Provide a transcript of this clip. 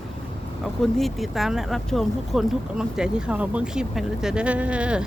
ขอบคุณที่ติดตามและรับชมทุกคนทุกกำลังใจที่เข้ามาเบิ่งคลิปให้เลยจ้ะเด้อ